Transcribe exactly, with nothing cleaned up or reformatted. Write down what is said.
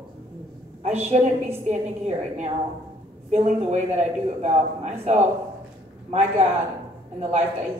I shouldn't be standing here right now feeling the way that I do about myself, my God, and the life that He